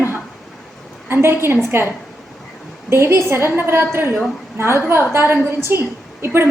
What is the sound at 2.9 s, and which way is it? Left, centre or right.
A woman's voice, right.